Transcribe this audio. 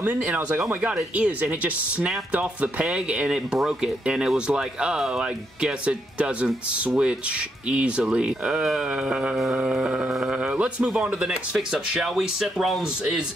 And I was like, oh my god, it is, and it just snapped off the peg and it broke it, and it was like, oh, I guess it doesn't switch easily. Let's move on to the next fix-up, shall we? Seth Rollins is